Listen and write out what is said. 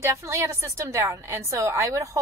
Definitely had a system down, and so I would hope.